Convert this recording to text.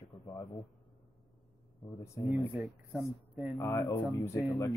Revival. What were they saying? Music, something. IO Music,